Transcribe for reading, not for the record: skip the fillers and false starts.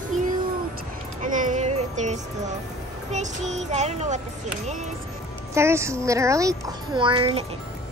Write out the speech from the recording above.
Cute. And then there's little fishies. I don't know what this even is. There's literally corn.